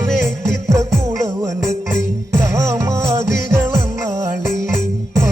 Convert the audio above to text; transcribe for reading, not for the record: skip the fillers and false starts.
ചിത്രകൂടവനത്തിൽ രാമാദികളന്നാളിൽ.